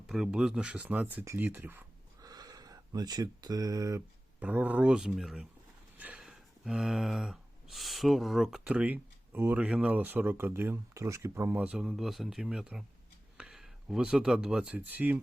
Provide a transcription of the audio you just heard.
Приблизно 16 літрів. Значить, про розміри. 43, у оригінала 41, трошки промазав на 2 см. Висота 27.